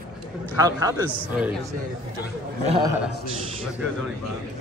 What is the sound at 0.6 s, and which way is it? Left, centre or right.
Speech, centre.